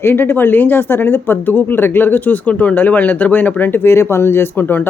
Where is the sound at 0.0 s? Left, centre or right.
Left.